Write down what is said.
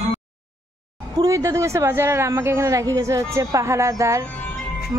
পুরোহিত দাদু গেছে বাজার, আর আমাকে এখানে রাখি গেছে হচ্ছে পাহারাদার।